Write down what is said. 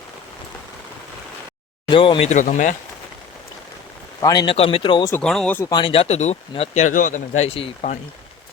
જુઓ મિત્રો તમે પાણી, નકર મિત્રો ઓછું, ઘણું ઓછું પાણી જતું હતું ને અત્યારે જુઓ તમે જાય છે પાણી.